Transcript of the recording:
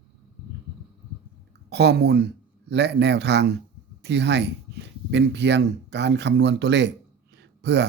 ข้อมูลและแนวทางที่ให้เป็นเพียงการคำนวณตัวเลข เพื่อ